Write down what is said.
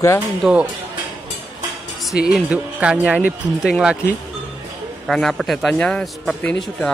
Untuk si indukannya ini bunting lagi karena pedetannya seperti ini sudah.